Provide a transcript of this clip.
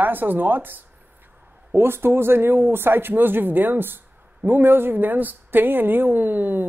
Essas notas, ou se tu usa ali o site Meus Dividendos. No Meus Dividendos tem ali um